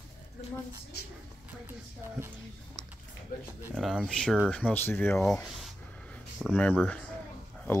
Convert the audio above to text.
And I'm sure most of y'all remember a